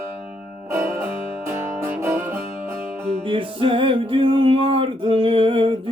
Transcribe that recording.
Bir sevdim vardı.